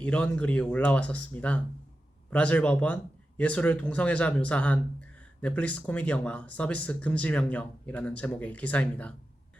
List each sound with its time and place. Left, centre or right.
0.0 s speech: centre